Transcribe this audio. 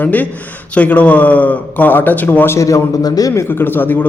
అండి. సో ఇక్కడ attached wash area ఉంటుందండి మీకు ఇక్కడ. అది కూడా.